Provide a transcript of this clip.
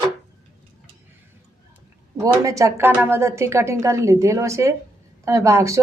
ગોળ મેં ચક્કાના મદદથી કટિંગ કરી લીધેલો છે. તમે ભાગશો.